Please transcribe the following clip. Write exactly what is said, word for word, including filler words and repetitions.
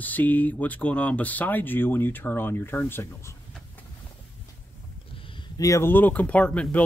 See what's going on beside you when you turn on your turn signals. And you have a little compartment built.